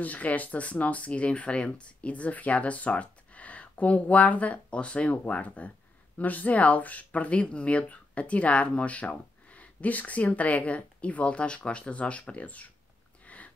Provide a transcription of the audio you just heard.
Lhes resta senão seguir em frente e desafiar a sorte, com o guarda ou sem o guarda. Mas José Alves, perdido de medo, atira a arma ao chão. Diz que se entrega e volta as costas aos presos.